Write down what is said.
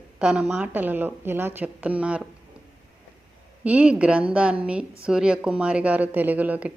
తన మాటలలో ఇలా చెప్తున్నారు. ఈ గ్రంథాన్ని సూర్యకుమారి గారు తెలుగులోకి